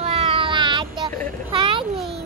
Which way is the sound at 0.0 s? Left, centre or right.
Centre.